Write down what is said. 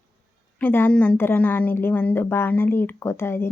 ಇದಾದ ನಂತರ ನಾನಿಲ್ಲಿ ಒಂದು ಬಾಣಲಿ ಇಟ್ಕೋತಾ ಇದ್ದೀನಿ.